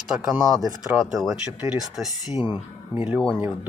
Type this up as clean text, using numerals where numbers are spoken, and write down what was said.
Та Канади втратила 407 мільйонів.